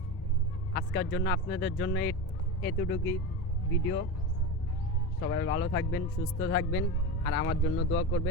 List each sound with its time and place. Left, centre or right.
0.7 s speech: left
5.2 s speech: left